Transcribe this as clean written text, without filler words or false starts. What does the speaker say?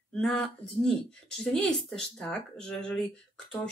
Na dni. Czyli to nie jest też tak, że jeżeli ktoś